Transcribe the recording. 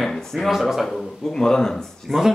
見ましたか、斉藤君。僕まだなんです。まだ。